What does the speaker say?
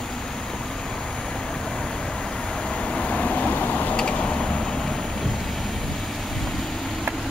(no speech)